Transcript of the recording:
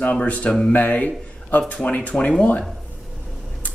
Numbers to May of 2021.